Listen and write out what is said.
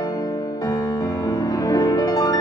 (no speech)